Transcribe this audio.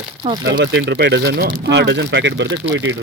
₹48 dozen, 6 dozen packet ಬರುತ್ತೆ, 288.